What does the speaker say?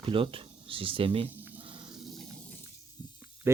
Pilot sistemi.